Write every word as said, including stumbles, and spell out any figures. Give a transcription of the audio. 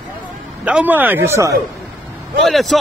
Dá o manjo só. Olha só.